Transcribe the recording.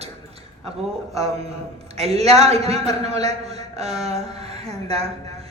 അപ്പോൾ ഇപ്പോൾ ഈ പറഞ്ഞ പോലെ എന്താ.